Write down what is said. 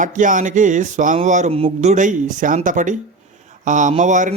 నాట్యానికి స్వామివారు ముగ్ధుడై శాంతపడి ఆ అమ్మవారిని.